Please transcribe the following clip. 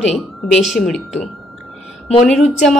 বেশি মৃত্যু। মনিরুজ্জামান।